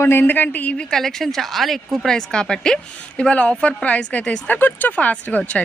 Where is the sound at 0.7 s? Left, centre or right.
Centre.